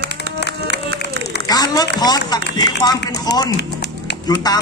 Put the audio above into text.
การลดทอนศักดิ์ศรีความเป็นคน อยู่ตาม